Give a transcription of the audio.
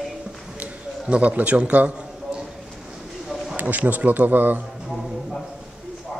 Nowa plecionka ośmiosplotowa.